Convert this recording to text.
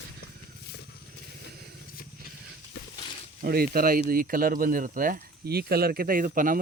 ನೋಡಿ, ಈ ಥರ ಇದು ಈ ಕಲರ್ ಬಂದಿರುತ್ತೆ. ಈ ಕಲರ್ಗಿಂತ ಇದು ಪನಾಮ.